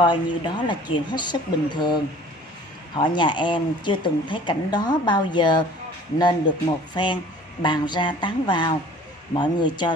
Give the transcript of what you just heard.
Coi như đó là chuyện hết sức bình thường. Họ nhà em chưa từng thấy cảnh đó bao giờ nên được một phen bàn ra tán vào. Mọi người cho.